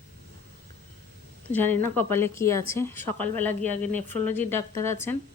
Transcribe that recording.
তো জানি না কপালে কী আছে। সকালবেলা গিয়ে আগে নেফ্রোলজির ডাক্তার আছেন।